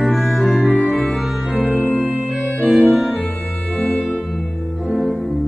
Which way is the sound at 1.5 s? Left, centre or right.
Left.